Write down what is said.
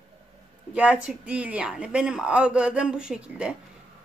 Gerçek değil yani. Benim algıladığım bu şekilde.